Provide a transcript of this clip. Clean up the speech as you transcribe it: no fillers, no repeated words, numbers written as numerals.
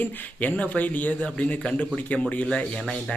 என்ன ஃபைல் ஏது அப்படின்னு கண்டுபிடிக்க முடியல. ஏன்னா இந்த